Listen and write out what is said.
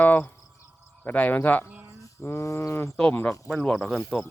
วก็ได้มันเถอะ แม่น ต้มดอก มันลวกดอกเอิ้นต้ม